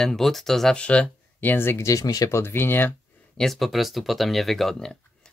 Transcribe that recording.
Ten but, to zawsze język gdzieś mi się podwinie, jest po prostu potem niewygodnie.